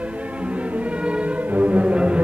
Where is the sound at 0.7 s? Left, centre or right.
Right.